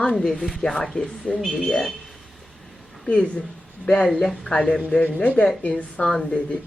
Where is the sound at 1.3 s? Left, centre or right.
Left.